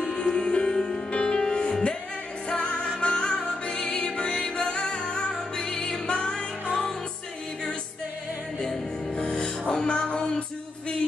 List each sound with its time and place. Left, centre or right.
0.0 s music: centre
9.1 s music: left